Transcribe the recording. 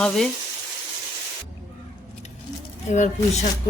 হবে। এবার পুঁই শাক।